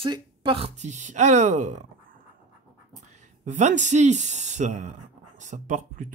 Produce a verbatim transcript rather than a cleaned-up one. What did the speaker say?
C'est parti. Alors, vingt-six. Ça part plutôt.